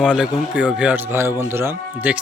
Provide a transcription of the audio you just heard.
আলাইকুম প্রিয় ভিউয়ার্স, ভাই ও বন্ধুরা।